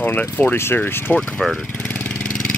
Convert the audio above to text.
On that 40 series torque converter.